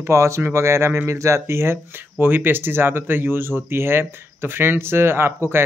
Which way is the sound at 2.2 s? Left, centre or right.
Right.